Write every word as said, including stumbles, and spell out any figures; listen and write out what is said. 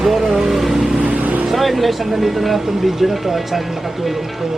Siguro. So ayun guys, hanggang dito na lang itong video na to at sana nakatulong to.